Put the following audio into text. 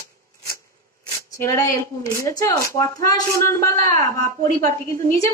ছেলেরা এরকমই, বুঝেছো? কথা শোনান বালা বা পরিপাটি, কিন্তু নিজে।